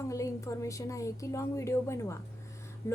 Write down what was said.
चांगलं इन्फॉर्मेशन आहे की लाँग व्हिडिओ बनवा.